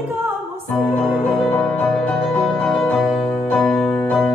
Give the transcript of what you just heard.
Digamos.